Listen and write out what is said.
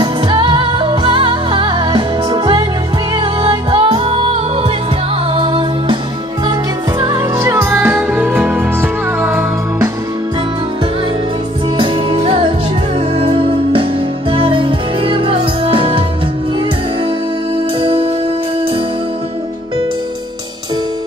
Survive. So when you feel like all is gone, look inside you and be strong, and you'll finally see the truth that a hero lies in you.